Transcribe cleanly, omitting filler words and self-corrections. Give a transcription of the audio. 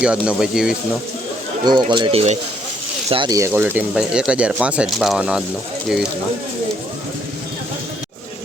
ગયો આજનો ભાઈ 23નો. જોવો ક્વોલિટી ભાઈ, સારી છે ક્વોલિટી ભાઈ. 1065 ભાવવાનો આજનો 23નો.